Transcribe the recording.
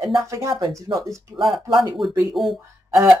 nothing happens. If not, this planet would be all